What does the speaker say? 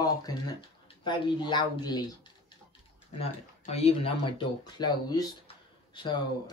Barking very loudly, and I even have my door closed, so.